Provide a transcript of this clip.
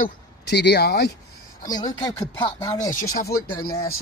TDI. I mean, look how compact that is. Just have a look down there.